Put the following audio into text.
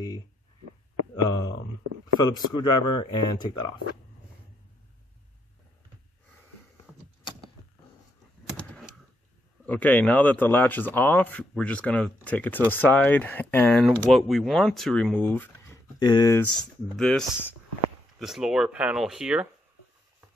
Phillips screwdriver and take that off. Okay, now that the latch is off, we're just gonna take it to the side, and what we want to remove is this lower panel here.